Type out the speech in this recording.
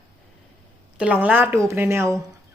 จะลองราดดูในแนว